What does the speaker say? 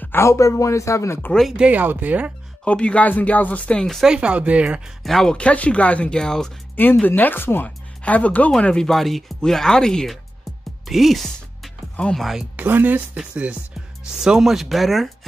I hope everyone is having a great day out there. Hope you guys and gals are staying safe out there. And I will catch you guys and gals in the next one. Have a good one, everybody. We are out of here. Peace. Oh my goodness, this is so much better.